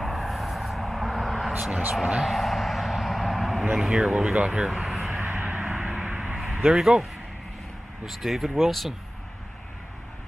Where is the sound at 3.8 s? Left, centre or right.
Centre.